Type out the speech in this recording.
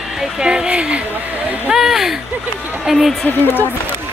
I can't. I need sipping water.